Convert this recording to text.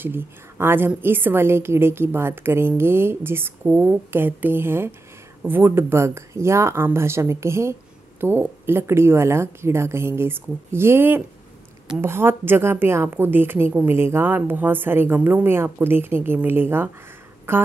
आज हम इस वाले कीड़े की बात करेंगे जिसको कहते हैं वुड बग, या आम भाषा में कहें तो लकड़ी वाला कीड़ा कहेंगे इसको। ये बहुत जगह पे आपको देखने को मिलेगा, बहुत सारे गमलों में आपको देखने के मिलेगा।